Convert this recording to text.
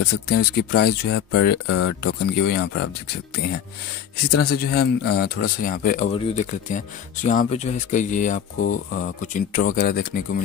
कर सकते हैं। इसकी प्राइस जो है पर टोकन की वो यहाँ पर आप देख सकते हैं। इसी तरह से जो है हम थोड़ा सा यहाँ पे ओवरव्यू देख लेते हैं। सो यहाँ पे जो है इसका ये आपको कुछ इंट्रो वगैरह देखने को मिल।